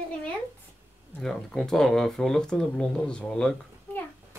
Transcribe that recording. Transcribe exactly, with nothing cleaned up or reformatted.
Experiment. Ja, er komt wel veel lucht in de ballon, dat is wel leuk. Ja.